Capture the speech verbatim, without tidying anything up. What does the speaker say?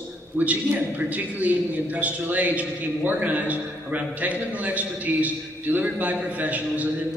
which again, particularly in the industrial age, became organized around technical expertise delivered by professionals and then